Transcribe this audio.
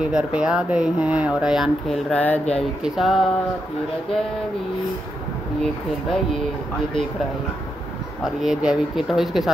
घर पे आ गए हैं और अयान खेल रहा है जैविक के साथ। ये रहा जैविक, ये खेल रहा है, ये देख रहा है और ये जैविक के टॉयज के साथ।